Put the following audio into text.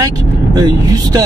100 ta.